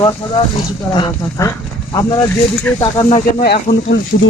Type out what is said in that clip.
10,000 লিচু চারা গাছ আছে। আপনারা যেদিকেই তাকান না কেন এখন খালি শুধু।